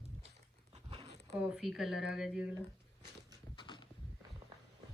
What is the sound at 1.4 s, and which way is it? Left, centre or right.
Speech, centre.